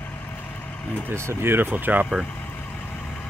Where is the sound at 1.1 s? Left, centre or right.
Right.